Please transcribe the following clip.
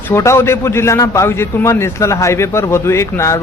છોટાઉદેપુર જિલ્લાના પાવીજેતપુરમાં national highway પર વધુ એક.